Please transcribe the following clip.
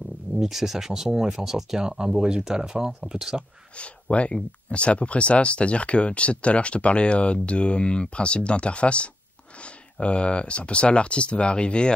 mixer sa chanson et faire en sorte qu'il y ait un beau résultat à la fin. C'est un peu tout ça. Ouais, c'est à peu près ça. C'est-à-dire que, tu sais, tout à l'heure, je te parlais de principe d'interface. C'est un peu ça, l'artiste va arriver.